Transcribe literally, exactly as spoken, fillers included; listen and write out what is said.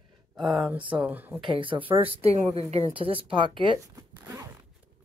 Um, so, okay, so first thing we're gonna get into this pocket.